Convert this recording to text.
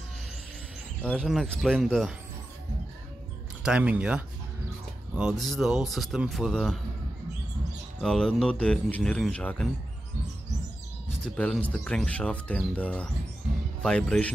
I just want to explain the timing, yeah? Well, this is the whole system for the, well, I don't know the engineering jargon. It's to balance the crankshaft and the vibration.